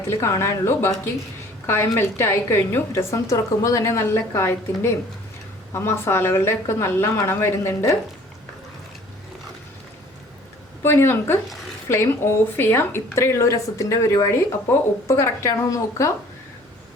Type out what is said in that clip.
കാണാനുള്ളൂ. ബാക്കി കായം മെൽറ്റായി കഴിഞ്ഞു. രസം തുറക്കുമ്പോൾ തന്നെ നല്ല കായത്തിന്റെയും ആ മസാലകളുടെയൊക്കെ നല്ല മണം വരുന്നുണ്ട്. അപ്പോൾ ഇനി നമുക്ക് ഫ്ലെയിം ഓഫ് ചെയ്യാം. ഇത്രയുള്ളൂ രസത്തിന്റെ പരിപാടി. അപ്പോൾ ഉപ്പ് കറക്റ്റാണോ നോക്കുക.